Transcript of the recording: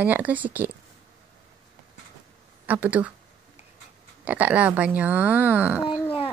Banyak ke sikit? Apa tu? Cakaplah banyak. Banyak.